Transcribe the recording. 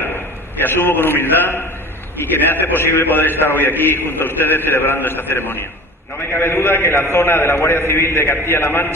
Que asumo con humildad y que me hace posible poder estar hoy aquí junto a ustedes celebrando esta ceremonia. No me cabe duda que la zona de la Guardia Civil de Castilla-La Mancha.